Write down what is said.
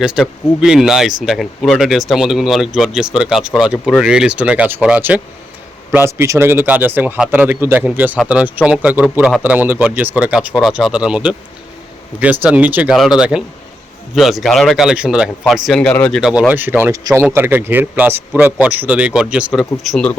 ড্রেসটা খুবই নাইস। দেখেন পুরোটা ড্রেসটার মধ্যে কিন্তু অনেক গর্জিয়াস করে কাজ করা আছে, পুরো রিয়েল স্টোনের কাজ করা আছে, প্লাস পিছনে কিন্তু কাজ আছে। এবং হাতাটা একটু দেখেন প্লাস হাতাটা চমৎকার করে পুরো হাতাটার মধ্যে গর্জিয়াস করে কাজ করা আছে হাতাটার মধ্যে। ড্রেসটার নিচে গাড়াটা দেখেন ভিউয়ার্স, গাড়াটা কালেকশনটা দেখেন, ফার্সিয়ান গাড়াটা যেটা বলা হয় সেটা অনেক চমৎকার একটা ঘের, প্লাস পুরো কট সুতা দিয়ে গর্জিয়াস করে খুব সুন্দর।